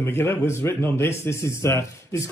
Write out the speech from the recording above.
Megillah was written on this. This is